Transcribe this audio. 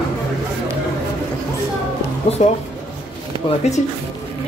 Bonsoir. Bon appétit.